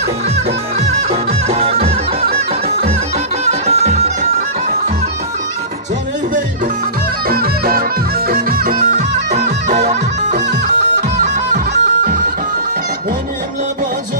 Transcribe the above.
Caner Bey. Benimle bacım.